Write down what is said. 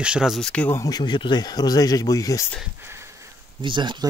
Jeszcze raz Ludzkiego. Musimy się tutaj rozejrzeć, bo ich jest. Widzę tutaj.